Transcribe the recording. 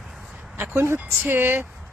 এখন হচ্ছে।